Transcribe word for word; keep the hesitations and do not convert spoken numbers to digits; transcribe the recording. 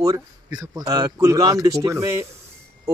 और कुलगाम डिस्ट्रिक्ट में।